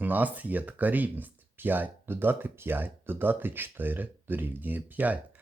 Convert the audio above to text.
У нас є така рівність. 5 додати 5 додати 4 дорівнює 5.